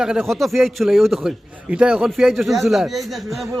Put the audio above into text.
কত পিয়াজ চুলাই, ও দেখইন। ইটা এখন পিয়াজ রসুন চুলার।